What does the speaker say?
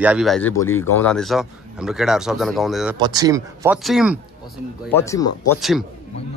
याबी भाइ चाहिँ भोलि गाउँ जाँदैछ। हाम्रो केटाहरू सबजना गाउँ जाँदैछ। पश्चिम पश्चिम पश्चिम पश्चिम।